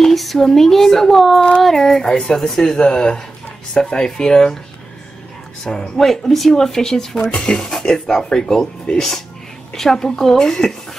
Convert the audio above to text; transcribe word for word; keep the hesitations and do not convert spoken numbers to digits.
So- Swimming in the water. Alright, so this is the uh, stuff that I feed them. So Wait, let me see what fish is for. It's not for goldfish. Tropical.